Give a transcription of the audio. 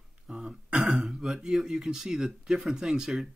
But you can see the different things here.